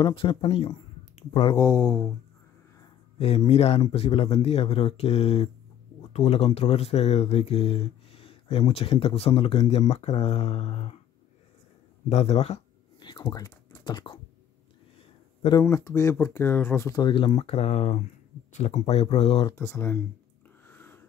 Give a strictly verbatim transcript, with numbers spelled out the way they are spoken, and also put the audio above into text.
Buenas opciones para niños. Por algo, eh, Mira en un principio las vendía, pero es que tuvo la controversia de que había mucha gente acusando a lo que vendían máscaras dadas de baja. Es como que el talco. Pero es una estupidez porque resulta de que las máscaras, si las compras el proveedor, te salen.